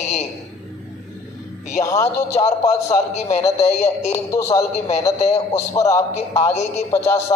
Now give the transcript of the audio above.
यहाँ जो 4-5 साल की मेहनत है या 1-2 साल की मेहनत है, उस पर आपके आगे के 50 साल।